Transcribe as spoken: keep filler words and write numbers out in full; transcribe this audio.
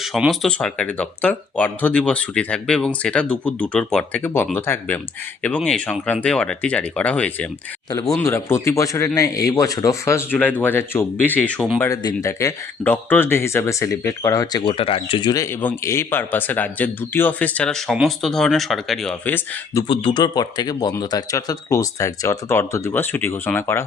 সমস্ত সরকারি দপ্তর অর্ধ দিবস ছুটি থাকবে এবং সেটা দুপুর দুটোর পর থেকে বন্ধ থাকবে এবং এই সংক্রান্ত এই অর্ডারটি জারি করা হয়েছে। তাহলে বন্ধুরা, প্রতি বছরের ন্যায় এই বছরও ফার্স্ট জুলাই দু হাজার চব্বিশ এই সোমবারের দিনটাকে ডক্টরস ডে হিসাবে সেলিব্রেট করা হচ্ছে গোটা রাজ্য জুড়ে এবং এই পারপাসে রাজ্যের দুটি অফিস ছাড়া সমস্ত ধরনের সরকারি অফিস দুপুর দুটোর পর থেকে বন্ধ থাকছে, অর্থাৎ ক্লোজ থাকছে, অর্থাৎ অর্ধ দিবস ছুটি ঘোষণা করা।